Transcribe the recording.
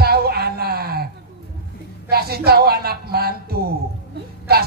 Tahu anak, kasih tahu anak mantu.